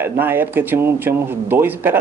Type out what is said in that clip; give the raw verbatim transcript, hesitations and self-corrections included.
Na época tínhamos, tínhamos dois imperadores.